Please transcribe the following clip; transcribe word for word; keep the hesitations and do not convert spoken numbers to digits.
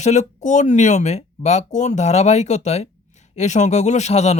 আসলে কোন নিয়মে বা কোন ধারাবাহিকতায় এই সংখ্যাগুলো সাজানো।